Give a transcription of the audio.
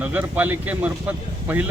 नगरपालिकेमार्फत पहिलं.